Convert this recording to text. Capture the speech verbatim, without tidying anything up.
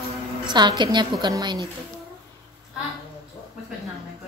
Sakitnya bukan main itu.